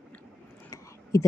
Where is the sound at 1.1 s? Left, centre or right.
Left.